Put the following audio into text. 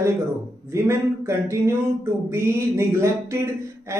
करो। Women continue to be neglected.